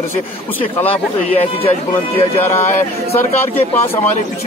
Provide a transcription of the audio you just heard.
से उसके खिलाफ ये एहतजाज बुलंद किया जा रहा है। सरकार के पास हमारे पिछले।